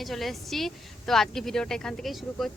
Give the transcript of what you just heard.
চলে এসেছি। তো আজকে ভিডিওটা এখান থেকেই শুরু করছি।